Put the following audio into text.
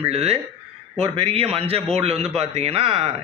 ஒரு பெரிய மஞ்சள் போர்டில் வந்து பார்த்தீங்கன்னா.